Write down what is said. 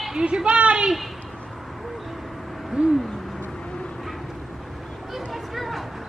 Use your body.